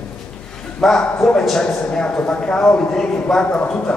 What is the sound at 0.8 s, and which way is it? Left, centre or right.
A man's voice, centre.